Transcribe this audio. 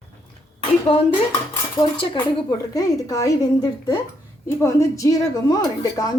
இப்போ வந்து பொரிச்ச கடுகு போட்டிருக்கேன். இது காய் வெந்துடுத்து. இப்போ வந்து ஜீரகமும் 2 காஞ்ச